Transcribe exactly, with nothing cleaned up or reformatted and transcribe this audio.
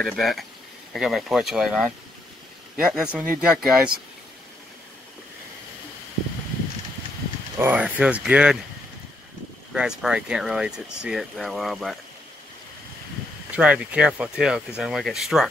A bit. I got my porch light on. Yeah, that's my new deck, guys. Oh, it feels good. You guys probably can't really see it that well, but try to be careful too, because I don't want to get struck.